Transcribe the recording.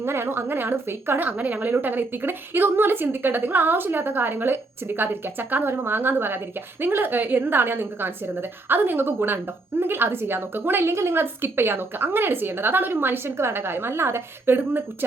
ഇങ്ങനെയാണോ അങ്ങനെയാണ്, ഫേക്കാണ്, അങ്ങനെ ഞങ്ങളിലോട്ട് അങ്ങനെ എത്തിക്കണേ, ഇതൊന്നുമല്ല ചിന്തിക്കേണ്ടത്. നിങ്ങൾ ആവശ്യമില്ലാത്ത കാര്യങ്ങൾ ചിന്തിക്കാതിരിക്കുക. ചക്കാന്ന് പറയുമ്പോൾ മാങ്ങാന്ന് പറയാതിരിക്കുക. നിങ്ങൾ എന്താണ് ഞാൻ നിങ്ങൾക്ക് കാണിച്ചു തരുന്നത്, അത് നിങ്ങൾക്ക് ഗുണമുണ്ടോ എന്നെങ്കിൽ അത് ചെയ്യാൻ നോക്കുക. ഗുണമില്ലെങ്കിൽ നിങ്ങൾ അത് സ്കിപ്പ് ചെയ്യാൻ നോക്കുക. അങ്ങനെയാണ് ചെയ്യേണ്ടത്. അതാണ് ഒരു മനുഷ്യൻക്ക് വേണ്ട കാര്യം. അല്ലാതെ കിടന്ന് കുറ്റം.